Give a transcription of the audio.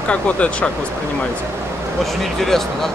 Как вот этот шаг воспринимаете? Очень интересно. Надо.